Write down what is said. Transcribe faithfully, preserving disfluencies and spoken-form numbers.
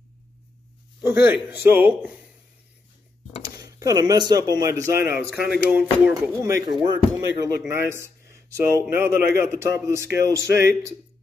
Okay, so kind of messed up on my design I was kind of going for, but we'll make her work. We'll make her look nice. So now that I got the top of the scale shaped,